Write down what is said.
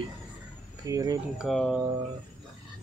Dikirim ke.